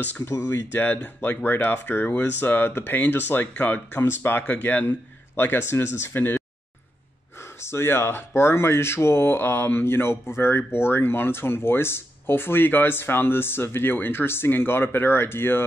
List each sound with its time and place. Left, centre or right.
0.0 s speech: left
7.6 s speech: left